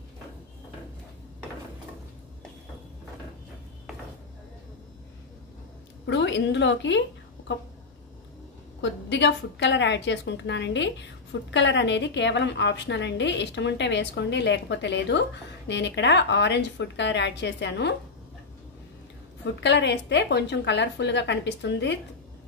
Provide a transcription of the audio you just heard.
ఇప్పుడు ఇందులోకి ఒక కొద్దిగా food colour add చేసుకుంటున్నానండి. ఫుడ్ కలర్ అనేది కేవలం ఆప్షనల్ అండి, ఇష్టముంటే వేసుకోండి, లేకపోతే లేదు. నేను ఇక్కడ orange food colour add చేశాను. ఫుడ్ కలర్ వేస్తే కొంచెం కలర్ఫుల్గా కనిపిస్తుంది.